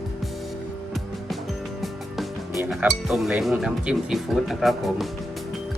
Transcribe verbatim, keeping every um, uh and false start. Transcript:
นี่นะครับ ต้มเล้งน้ำจิ้มซีฟู้ดนะครับผม